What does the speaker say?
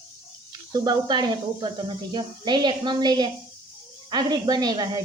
સુબા ઉપાડે તો ઉપર તો નથી. જો લઈ લે, મમ લઈ લે. આગળ જ બનાવ્યા હે.